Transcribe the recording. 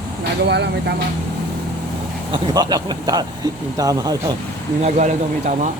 Nagawa lang, may tama. Nagawa lang may tama. Yung tama lang. Yung nagawa lang daw may tama.